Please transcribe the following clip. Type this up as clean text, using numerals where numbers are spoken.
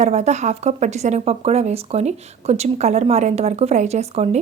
తర్వాత half cup పచ్చిశనగపప్పు కూడా వేసుకొని కొంచెం కలర్ మారేంత వరకు ఫ్రై చేసుకోండి.